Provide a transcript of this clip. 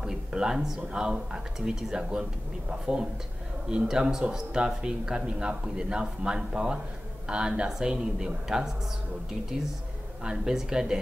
With plans on how activities are going to be performed in terms of staffing, coming up with enough manpower and assigning them tasks or duties, and basically.